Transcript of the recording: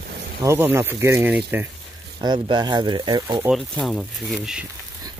I hope I'm not forgetting anything. I have a bad habit all the time of forgetting shit.